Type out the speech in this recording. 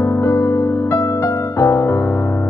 (no speech)